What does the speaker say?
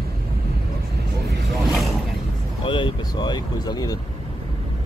Olha aí, pessoal, aí coisa linda.